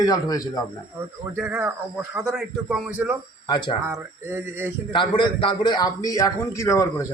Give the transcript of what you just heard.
Result হয়েছিল আপনার? ওই জায়গায় অসাধারণ একটু কম হয়েছিল। আচ্ছা। আর এইখানে তারপরে আপনি এখন কি ব্যবহার করেছেন?